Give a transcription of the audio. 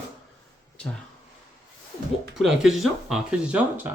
자, 뭐 불이 안 켜지죠? 아, 켜지죠? 자.